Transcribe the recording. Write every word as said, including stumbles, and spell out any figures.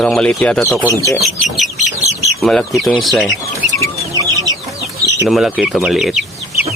Parang maliit yata to konti. Malaki itong isa eh. Ito malaki, ito maliit.